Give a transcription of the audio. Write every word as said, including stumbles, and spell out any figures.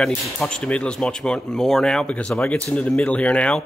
I need to touch the middle as much more, more now, because if I get into the middle here now,